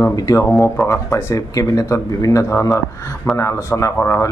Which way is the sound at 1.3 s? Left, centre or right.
Left.